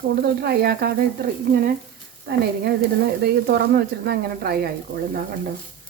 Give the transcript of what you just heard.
കൂടുതൽ ഡ്രൈ ആക്കാതെ ഇത്ര ഇങ്ങനെ തന്നെ ഇരിക്കണം. ഇതിരുന്ന് ഇത് ഈ തുറന്ന് വെച്ചിരുന്നാൽ ഇങ്ങനെ ഡ്രൈ ആയിക്കോളും. എന്താ കണ്ടോ.